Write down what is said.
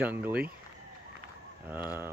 Jungly.